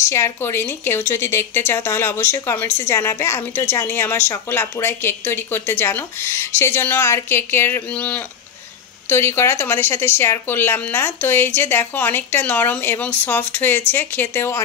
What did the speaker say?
Share করিনি। কেউ যদি দেখতে চাও তাহলে অবশ্যই কমেন্টসে জানাবে। আমি তো জানি আমার সকল আপুরাই কেক তৈরি করতে জানো, সেজন্য আর কেকের তৈরি করা তোমাদের সাথে শেয়ার করলাম না। তো এই যে দেখো অনেকটা নরম এবং সফট হয়েছে, খেতেও।